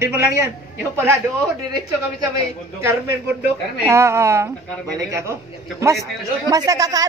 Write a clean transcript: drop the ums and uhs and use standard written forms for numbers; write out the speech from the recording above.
Mo lang yan. Yung pala doon, diretso kami sa may Carmen Bundok. Oo. Balik ako. Mas nakaka